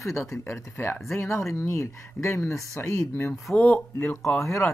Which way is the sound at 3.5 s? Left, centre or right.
Left.